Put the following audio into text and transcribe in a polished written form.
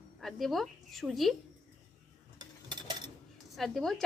আর দেবো সুজি, আর দেবো।